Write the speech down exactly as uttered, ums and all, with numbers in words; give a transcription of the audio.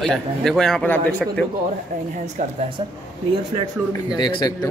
देखो यहाँ पर आप देख सकते हो और एनहेंस करता है sir. Rear flat floor मिल जाता है। देख सकते हो।